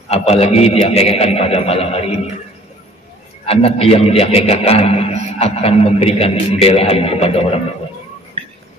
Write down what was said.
Apalagi diakikahkan pada malam hari ini. Anak yang diakikahkan akan memberikan pembelaan kepada orang tua.